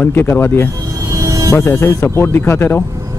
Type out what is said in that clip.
1K करवा दिए। बस ऐसे ही सपोर्ट दिखाते रहो।